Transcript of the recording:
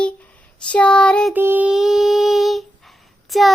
ശാരദേ.